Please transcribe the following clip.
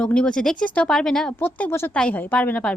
অগ্নি বলছে দেখছিস তো পারবে না, প্রত্যেক বছর তাই হয়, পারবে না পারবে।